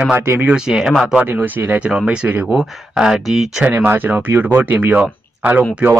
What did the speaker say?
မှာတင်ပြီးလို့ရှိရင်အဲ့မှာသွားတင်လို့ရှိရင်လည်းကျွန်တော်မိတ်ဆွေတွေကိုဒီ channel မှာကျွန်တော်ဗီဒီယိုတစ်ပုဒ်တင်ပြီးတော့အားလုံးကိုပြောပါ။